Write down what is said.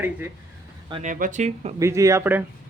છે. અને પછી બીજી આપણે.